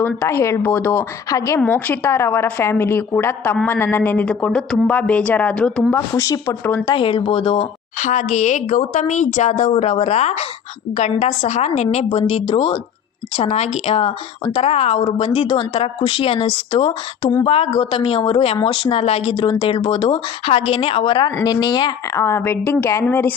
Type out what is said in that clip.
ಅಂತ ಹೇಳ್ಬೋದು. ಹಾಗೆ ಮೋಕ್ಷಿತಾರವರ ಫ್ಯಾಮಿಲಿ ಕೂಡ ತಮ್ಮನನ್ನು ನೆನೆದುಕೊಂಡು ತುಂಬ ಬೇಜಾರಾದರು, ತುಂಬ ಖುಷಿಪಟ್ಟರು ಅಂತ ಹೇಳ್ಬೋದು. ಹಾಗೆಯೇ ಗೌತಮಿ ಜಾಧವ್ರವರ ಗಂಡ ಸಹ ನಿನ್ನೆ ಬಂದಿದ್ದರು. ಚೆನ್ನಾಗಿ ಒಂಥರ ಅವರು ಬಂದಿದ್ದು ಒಂಥರ ಖುಷಿ ಅನ್ನಿಸ್ತು. ತುಂಬ ಗೌತಮಿ ಅವರು ಎಮೋಷ್ನಲ್ ಆಗಿದ್ದರು ಅಂತ ಹೇಳ್ಬೋದು. ಹಾಗೆಯೇ ಅವರ ನಿನ್ನೆಯ ವೆಡ್ಡಿಂಗ್ ಆ್ಯನಿವರ್ಸರಿ.